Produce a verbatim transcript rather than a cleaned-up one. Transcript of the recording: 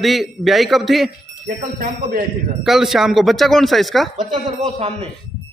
ब्याई कब थी? ये कल शाम को ब्याई थी सर। कल शाम को। बच्चा कौन सा इसका? बच्चा सर वो सामने।